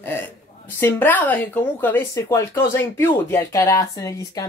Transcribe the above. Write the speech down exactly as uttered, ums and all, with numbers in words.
Eh, sembrava che comunque avesse qualcosa in più di Alcaraz negli scambi.